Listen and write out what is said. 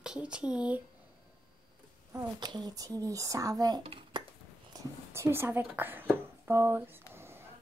Katie, oh, Katie, the Savick, two Savick balls.